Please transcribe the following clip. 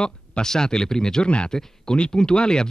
Passate le prime giornate, con il puntuale